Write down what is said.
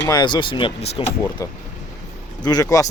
Немає зовсім ніякого дискомфорту. Дуже класно.